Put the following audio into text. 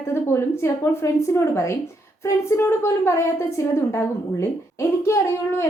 പോലും ചിലപ്പോൾ ഫ്രണ്ട്സിനോട് പറയും. ഫ്രണ്ട്സിനോട് പോലും പറയാത്ത ചിലതുണ്ടാകും ഉള്ളിൽ. എനിക്കേ അറിയുള്ളൂ.